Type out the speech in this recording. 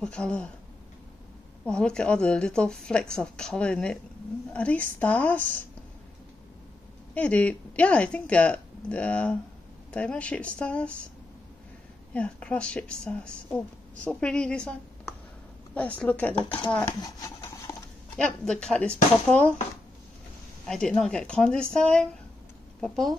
Color. Wow, look at all the little flecks of color in it. Are they stars? Hey, yeah, I think they're diamond shaped stars. Yeah, cross shaped stars. Oh, so pretty this one. Let's look at the card. Yep, the card is purple. I did not get con this time. Purple.